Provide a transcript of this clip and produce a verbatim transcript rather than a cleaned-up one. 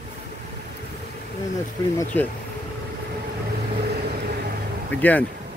And that's pretty much it. Again,